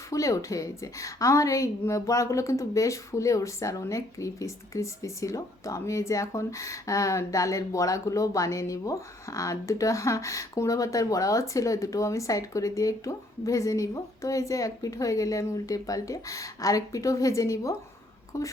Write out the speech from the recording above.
ফুলে ওঠে। এই যে আমার এই বড়াগুলো কিন্তু বেশ ফুলে উঠছে আর অনেক ক্রিস্পি ছিল। তো আমি এই যে এখন ডালের বড়াগুলো বানিয়ে নিব। আর দুটো কুমড়ো পাতার বড়াও ছিল, দুটো আমি সাইড করে দিয়ে একটু ভেজে নিব। তো এই যে এক পিঠ হয়ে গেলে আমি উল্টে পাল্টে আরেক পিঠও ভেজে নিব। খুব।